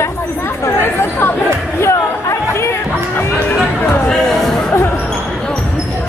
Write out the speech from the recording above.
Yo, I can't breathe.